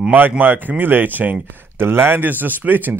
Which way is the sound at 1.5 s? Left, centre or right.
Right.